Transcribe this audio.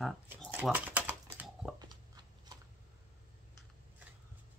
Pourquoi? Pourquoi?